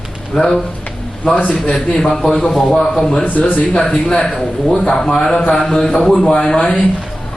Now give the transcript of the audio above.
แล้ว111นี่บางคนก็บอกว่าก็เหมือนเสือสิงห์กระทิงแรดโอ้โหกลับมาแล้วการเมืองจะวุ่นวายไหม